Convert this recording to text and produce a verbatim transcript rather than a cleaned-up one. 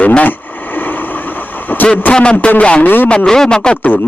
เห็นไหม จิตถ้ามันเป็นอย่างนี้มันรู้มันก็ตื่น